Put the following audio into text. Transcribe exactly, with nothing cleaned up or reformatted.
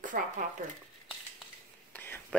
Crop hopper. But.